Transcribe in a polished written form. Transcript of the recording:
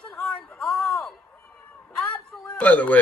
By the way,